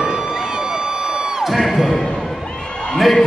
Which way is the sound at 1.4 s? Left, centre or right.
Centre.